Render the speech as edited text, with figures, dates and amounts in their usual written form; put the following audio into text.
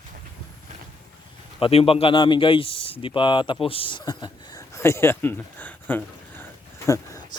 Pati yung bangka namin guys, hindi pa tapos. Ayan.